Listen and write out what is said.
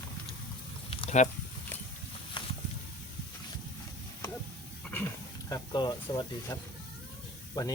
ครับ ครับก็สวัสดีครับ วันนี้